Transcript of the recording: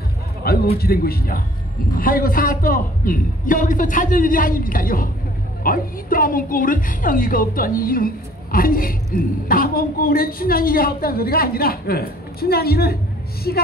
아유, 어찌 된 것이냐? 아이고 사또, 여기서 찾을 일이 아닙니다요. 아, 이 남원 고을에 춘향이가 없다니 이는. 아니, 남원 고을에 춘향이가 없다는 소리가 아니라 예. 춘향이는 시가.